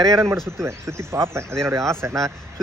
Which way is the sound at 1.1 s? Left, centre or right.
Right.